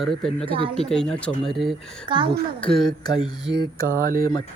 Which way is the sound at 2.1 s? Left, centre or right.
Centre.